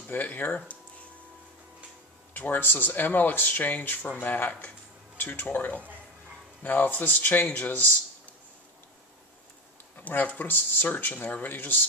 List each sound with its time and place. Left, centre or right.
0.1 s speech: left
2.3 s speech: left
4.5 s speech: left
5.1 s a sound: left
5.4 s speech: left
9.9 s speech: left